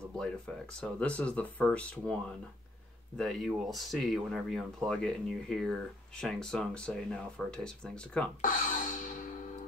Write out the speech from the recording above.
The blade effect. So this is the first one that you will see whenever you unplug it and you hear Shang Tsung say, "Now for a taste of things to come."